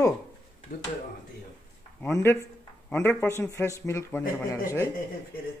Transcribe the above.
दुध त त्यही हो। 100% फ्रेस मिल्क भनेर भनेर छ है।